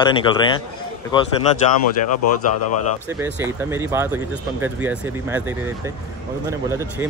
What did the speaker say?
निकल रहे हैं because फिर ना जाम हो जाएगा बहुत ज़्यादा वाला। सबसे बेस्ट यही था, मेरी बात हुई जिस पंकज भी ऐसे अभी मैच देखते देखते, और उन्होंने बोला जो 6